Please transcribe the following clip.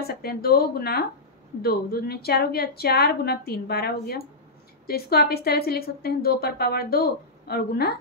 सकते हैं 2 गुना 2, 2 दूनी 4 हो गया, 4 गुना 3 12 हो गया। तो इसको आप इस तरह से लिख सकते हैं, 2 पर पावर 2 और गुना।